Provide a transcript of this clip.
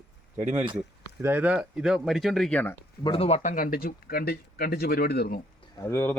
ചെടി മരിച്ചു. അതായത് ഇത് മരിച്ചോണ്ടിരിക്കുകയാണ്. ഇവിടുന്ന് വട്ടം കണ്ടിച്ച് കണ്ടിച്ച് പരിപാടി തീർന്നു. അത് തീർന്നു.